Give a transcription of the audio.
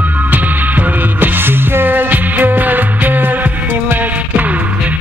Hey, little girl, girl, girl, you must change.